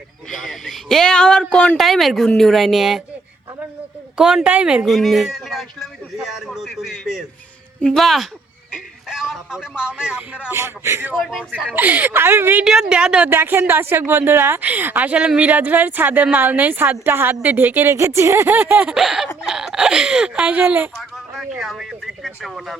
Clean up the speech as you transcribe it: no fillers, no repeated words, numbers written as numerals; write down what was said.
এ আবার কোন টাইমের গুন্নি উড়াই নিয়ে, কোন টাইমের গুন্নি? বাহ, আমি ভিডিও দেয়া দেখেন দর্শক বন্ধুরা, আসলে মিরাজ ভাইয়ের ছাদে মাল নেই, ছাদটা হাত দিয়ে ঢেকে রেখেছে আসলে। আমি দেখতে দেবো না।